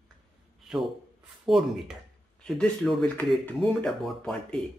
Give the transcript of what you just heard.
So 4 meter. So this load will create the moment about point A.